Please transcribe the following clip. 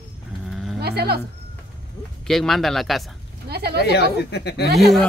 Ah. No es celoso. ¿Quién manda en la casa? No es celoso. No es celoso.